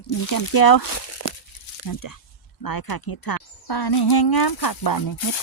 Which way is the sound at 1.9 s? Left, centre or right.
Left.